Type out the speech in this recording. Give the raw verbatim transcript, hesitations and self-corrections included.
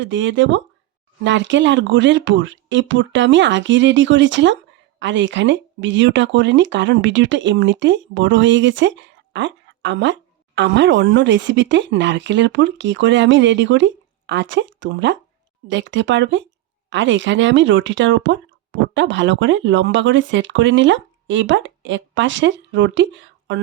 দিয়ে দেব নারকেল আর গুড়ের পুর। এই পুরটা আমি আগেই রেডি করেছিলাম, আর এখানে ভিডিওটা করিনি কারণ ভিডিওটা এমনিতেই বড় হয়ে গেছে। আর আমার আমার অন্য রেসিপিতে নারকেলের পুর কী করে আমি রেডি করি আছে, তোমরা দেখতে পারবে। আর এখানে আমি রুটিটার ওপর পুরটা ভালো করে লম্বা করে সেট করে নিলাম। এইবার এক পাশের রুটি।